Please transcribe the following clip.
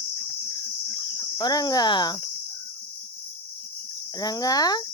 O Ranga, Ranga.